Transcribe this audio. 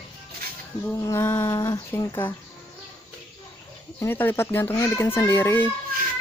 Bunga vinca. Ini tali lipat gantungnya bikin sendiri.